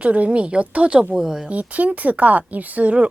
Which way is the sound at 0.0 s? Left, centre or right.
Right.